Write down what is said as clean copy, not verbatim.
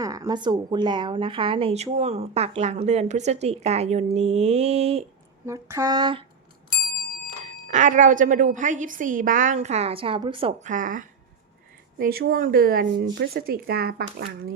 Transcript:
มาสู่คุณแล้วนะคะ ในช่วงปักหลังเดือนพฤศจิกายนนี้นะคะ เราจะมาดูไพ่ยิปซีบ้างค่ะ ชาวพฤษภค่ะ ในช่วงเดือนพฤศจิกาปักหลัง